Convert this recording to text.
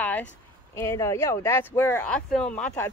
And yo, that's where I film my